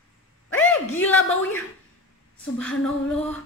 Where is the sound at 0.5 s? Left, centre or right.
Centre.